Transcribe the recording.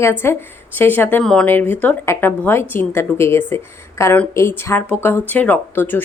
গেছে, সেই সাথে মনের ভেতর একটা ভয় চিন্তা ঢুকে গেছে, কারণ এই ছারপোকা হচ্ছে রক্ত।